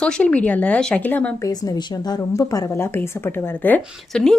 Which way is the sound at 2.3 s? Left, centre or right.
Left.